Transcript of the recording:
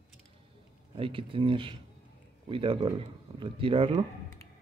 Hay que tener cuidado al retirarlo.